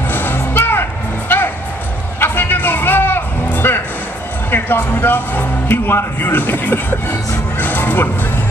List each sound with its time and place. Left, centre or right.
0.1 s music: left
4.5 s speech: left